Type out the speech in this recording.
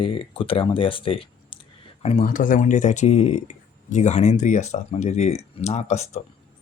कुत्र्यामध्ये असते. आणि महत्त्वाचं म्हणजे त्याची जी घाणेंद्रिय असतात, म्हणजे जे नाक असतं.